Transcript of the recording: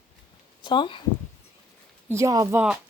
Co? Java.